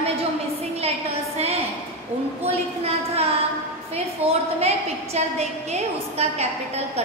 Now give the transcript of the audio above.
में जो missing letters हैं उनको लिखना था। फिर फोर्थ में पिक्चर देख के उसका कैपिटल।